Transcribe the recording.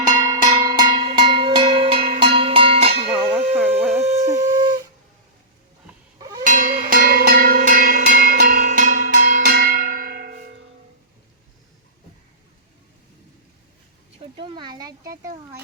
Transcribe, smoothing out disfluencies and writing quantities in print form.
বাবা শাঁখ বাজাচ্ছে। ছোট মালাটা তো হয়।